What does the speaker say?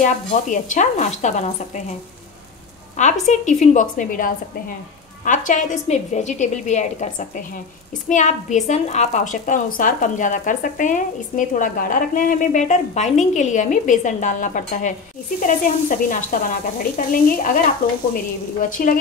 आप बहुत ही अच्छा नाश्ता बना सकते हैं। आप इसे टिफ़िन बॉक्स में भी डाल सकते हैं। आप चाहे तो इसमें वेजिटेबल भी ऐड कर सकते हैं। इसमें आप बेसन आप आवश्यकता अनुसार कम ज़्यादा कर सकते हैं। इसमें थोड़ा गाढ़ा रखना है हमें बैटर, बाइंडिंग के लिए हमें बेसन डालना पड़ता है। इसी तरह से हम सभी नाश्ता बनाकर रेडी कर लेंगे। अगर आप लोगों को मेरी ये वीडियो अच्छी लगे।